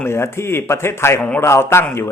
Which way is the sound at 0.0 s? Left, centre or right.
Left.